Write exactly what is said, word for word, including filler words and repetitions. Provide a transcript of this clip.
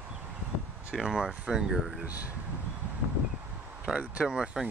See where my finger is. Try to tip my finger.